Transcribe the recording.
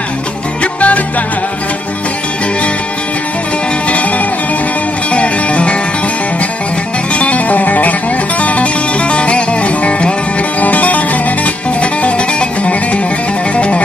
You're about to die.